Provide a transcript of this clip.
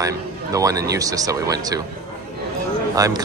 The one in Eustis that we went to. I'm